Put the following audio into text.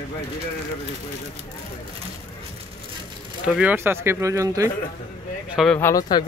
তো ভিউয়ার্স, আজকে পর্যন্তই। সবাই ভালো থাকবেন।